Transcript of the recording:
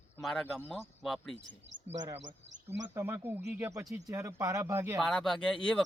મારા ગામમાં વાપરી છે. બરાબર. ટૂંકમાં તમાકુ ઉગી ગયા પછી જ્યારે પારા ભાગ્યા? પારા ભાગ્યા એ.